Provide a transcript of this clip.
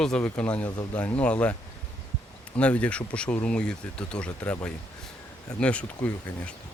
За виконання завдань. Ну, але навіть якщо по шаурму їздить, то теж треба їм. Ну, я шуткую, звісно.